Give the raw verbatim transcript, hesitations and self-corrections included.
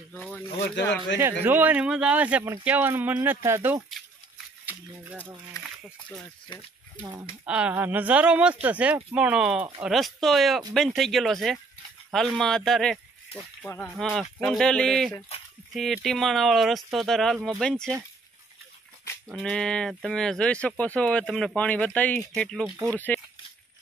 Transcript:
જોવાની મજા આવે છે પણ કહેવાનું મન નથી થતું. હા, નજારો મસ્ત છે પણ રસ્તો બંધ થઈ ગયેલો છે હાલમાં અત્યારે. હા, કુંઢેલી થી ટીમાણા વાળો રસ્તો અત્યારે હાલમાં બંધ છે. અને તમે જોઈ શકો છો, હવે તમને પાણી બતાવી કેટલું પૂર છે.